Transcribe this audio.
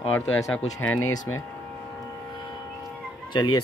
और तो ऐसा कुछ है नहीं इसमें। चलिए।